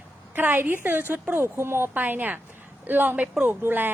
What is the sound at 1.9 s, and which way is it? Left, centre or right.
A woman's voice, right.